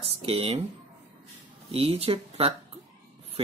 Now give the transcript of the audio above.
Came, each truck.